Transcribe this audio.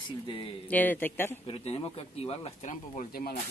De detectar. Pero tenemos que activar las trampas por el tema de las